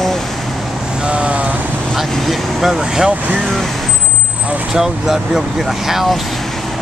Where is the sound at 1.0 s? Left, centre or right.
Right.